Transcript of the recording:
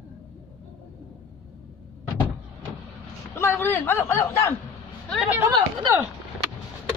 Lu masuk dulu, masuk, masuk, dalam. Cepat, masuk, betul.